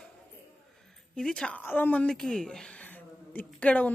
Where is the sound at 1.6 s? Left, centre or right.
Left.